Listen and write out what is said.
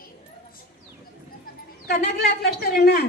ಕನಗ್ಲ ಕ್ಲಸ್ಟರಿನ.